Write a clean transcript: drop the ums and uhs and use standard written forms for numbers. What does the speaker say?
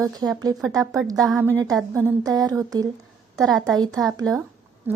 हे आपले फटाफट 10 मिनिटात बनून तयार होतील. तर आता इथं आपलं.